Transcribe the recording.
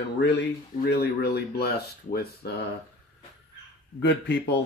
Really, really, really blessed with good people.